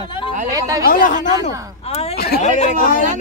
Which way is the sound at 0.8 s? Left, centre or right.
Left.